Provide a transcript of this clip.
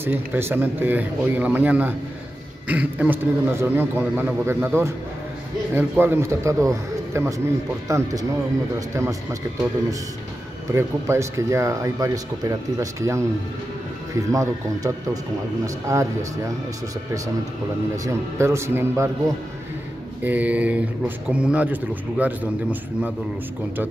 Sí, precisamente hoy en la mañana hemos tenido una reunión con el hermano gobernador, en el cual hemos tratado temas muy importantes, ¿no? Uno de los temas más que todo nos preocupa es que ya hay varias cooperativas que ya han firmado contratos con algunas áreas, ¿ya? Eso es precisamente por la migración, pero sin embargo, los comunarios de los lugares donde hemos firmado los contratos.